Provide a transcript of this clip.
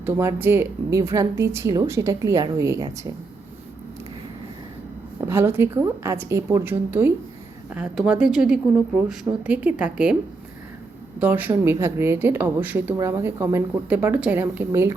তোমার যে বিভ্রান্তি ছিল সেটা ক্লিয়ার হয়ে গেছে। ভালো থেকো, আজ এ পর্যন্তই। তোমাদের যদি কোনো প্রশ্ন থেকে থাকে দর্শন বিভাগ রিলেটেড, অবশ্যই তোমরা আমাকে কমেন্ট করতে পারো, চাইলে আমাকে মেইল।